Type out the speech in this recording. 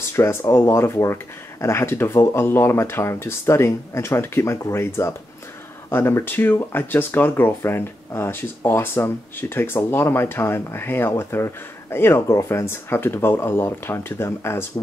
Stress, a lot of work, and I had to devote a lot of my time to studying and trying to keep my grades up. Number two, I just got a girlfriend. She's awesome. She takes a lot of my time. I hang out with her. You know, girlfriends have to devote a lot of time to them as